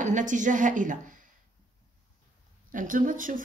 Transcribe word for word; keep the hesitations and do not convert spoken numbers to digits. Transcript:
النتيجة هائلة. أنتم تشوفوا.